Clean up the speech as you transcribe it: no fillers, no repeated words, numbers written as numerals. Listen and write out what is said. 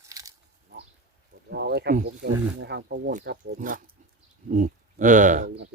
กดรอไว้ครับผมสำหรับแนวทางพ่อง่วนครับผมเนาะ เออ